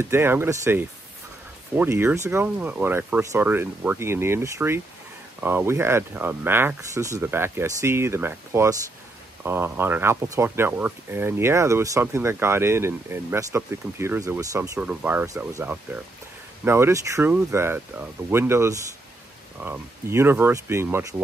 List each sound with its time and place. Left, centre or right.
0.0 s speech: centre